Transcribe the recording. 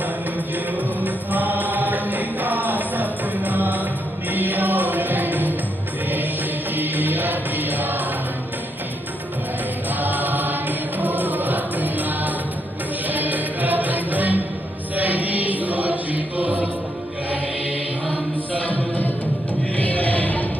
मनुज उत्थान का सपना नियोजन देश की अभियान वरदान हो अपना। कुशल प्रबंधन सही सोच को करें हम सब। हृदय।